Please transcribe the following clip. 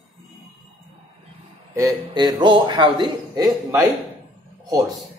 A row have the 9 holes.